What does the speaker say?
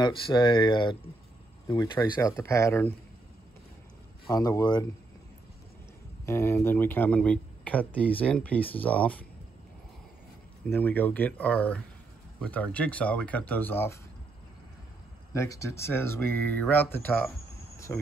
Notes say, then we trace out the pattern on the wood, and then we come and we cut these end pieces off, and then we go get with our jigsaw, we cut those off. Next it says we route the top. So we